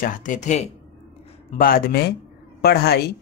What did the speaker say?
चाहते थे। बाद में पढ़ाई।